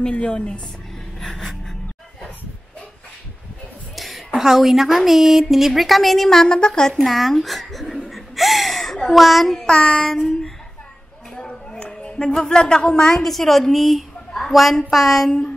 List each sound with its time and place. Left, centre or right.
0.1 s a woman's voice: left
1.2 s gasp: centre
3.9 s a sound: centre
4.4 s a woman's voice: centre
7.0 s a child's voice: centre
8.1 s a sound: centre
9.7 s a woman's voice: left
10.0 s a sound: centre
13.1 s a woman's voice: centre